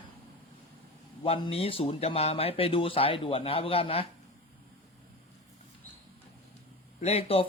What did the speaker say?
วันนี้ศูนย์จะมาไหมไปดูสายด่วนนะครับทุกท่านนะ เลขตัว